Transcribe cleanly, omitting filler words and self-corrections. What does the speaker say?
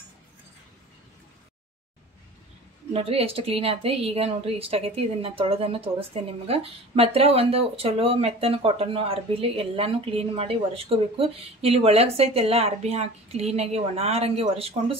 ನೋಡ್ರಿ ಎಷ್ಟು ಕ್ಲೀನ್ ಆಯ್ತು. ಈಗ ನೋಡ್ರಿ ಇಷ್ಟಾಗೈತಿ. ಇದನ್ನ ತೊಳೆದನ್ನು ತೋರಿಸ್ತೇನೆ ನಿಮ್ಗೆ. ಮಾತ್ರ ಒಂದು ಚಲೋ ಮೆತ್ತನ ಕಾಟನ್ ಅರ್ಬಿಲಿ ಎಲ್ಲಾನು ಕ್ಲೀನ್ ಮಾಡಿ ಒರೆಸ್ಕೋಬೇಕು. ಇಲ್ಲಿ ಒಳಗೆ ಸಹಿತ ಎಲ್ಲ ಅರ್ಬಿ ಹಾಕಿ ಕ್ಲೀನಾಗಿ ಒಣಾರಂಗೆ ಒರೆಸ್ಕೊಂಡು.